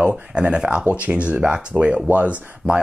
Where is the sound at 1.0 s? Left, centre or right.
Right.